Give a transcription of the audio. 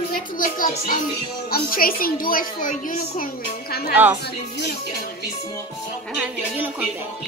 We have to look up tracing doors for a unicorn room. I'm having a unicorn. I'm having a unicorn bed.